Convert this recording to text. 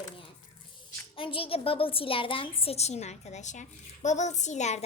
Yani. Öncelikle bubble tea'lerden seçeyim arkadaşlar. Bubble tea'lerden.